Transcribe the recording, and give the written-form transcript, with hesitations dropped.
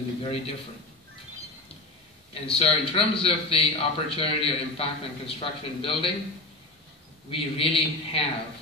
Be very different. And so in terms of the opportunity or impact on construction and building, we really have